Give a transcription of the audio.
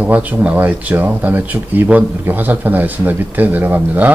쭉 나와 있죠. 그 다음에 쭉 2번 이렇게 화살표 나와 있습니다. 밑에 내려갑니다.